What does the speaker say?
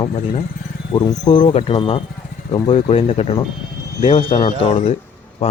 பார்த்திங்கன்னா ஒரு 30 ரூபா கட்டணம் தான், ரொம்பவே குறைந்த கட்டணம். தேவஸ்தானத்தோடது.